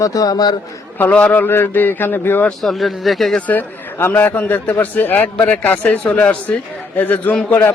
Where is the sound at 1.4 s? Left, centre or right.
Left.